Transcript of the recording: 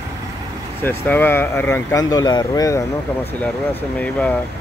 Se estaba arrancando la rueda, ¿no? Como si la rueda se me iba.